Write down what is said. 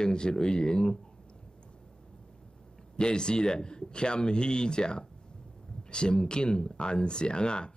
诚实为人。第四咧，谦虚者心境安详啊。